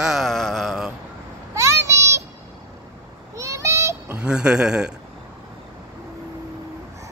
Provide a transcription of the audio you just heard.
Mommy! Hear me?